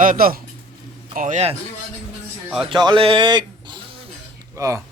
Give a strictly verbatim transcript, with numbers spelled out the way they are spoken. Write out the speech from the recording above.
Ah, ito. Oh, yan. Oh, chocolate. Oh.